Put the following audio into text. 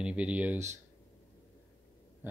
Many videos.